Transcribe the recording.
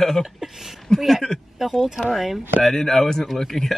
Wait, the whole time. I wasn't looking.